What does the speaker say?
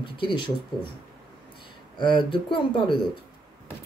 Compliquer les choses pour vous. De quoi on parle d'autre?